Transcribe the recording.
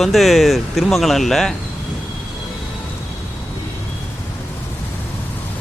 வந்து திருமங்கலம் இல்லை.